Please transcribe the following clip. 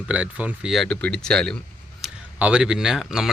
platform ഫീ ആയിട്ട് പിടിച്ചാലും അവർ പിന്നെ